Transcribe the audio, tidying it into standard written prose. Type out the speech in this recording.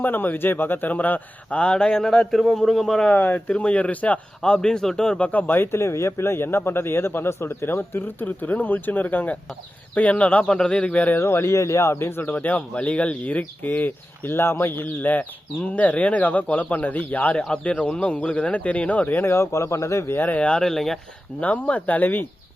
நம்ம விஜய் பக்கம் திரும்புறாங்க. ஆடா என்னடா திரும்ப முருங்கை மரம் திரும்ப ஏறுச்சா அப்படின்னு சொல்லிட்டு ஒரு பக்கம் பயத்திலையும் வியப்பிலும் என்ன பண்றது ஏது பண்றது சொல்லிட்டு தெரியாம திரு திரு திருன்னு முழிச்சுன்னு இருக்காங்க. இப்போ என்னடா பண்றது, இதுக்கு வேற எதுவும் வழியே இல்லையா அப்படின்னு சொல்லிட்டு பார்த்தீங்கன்னா வழிகள் இருக்கு, இல்லாம இல்லை. இந்த ரேணுகாவை கொலை பண்ணது யாரு அப்படின்ற உண்மை உங்களுக்கு தானே தெரியணும். ரேணுகாவை கொலை பண்ணது வேற யாரும் இல்லைங்க, நம்ம தலைவி.